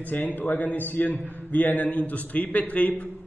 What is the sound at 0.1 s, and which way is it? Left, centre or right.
A man's voice, left.